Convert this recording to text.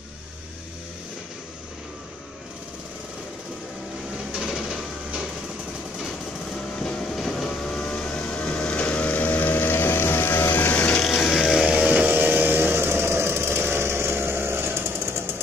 (no speech)